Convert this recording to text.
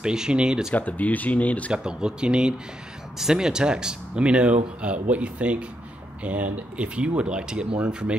Space you need, it's got the views you need, it's got the look you need. Send me a text. Let me know what you think. And if you would like to get more information,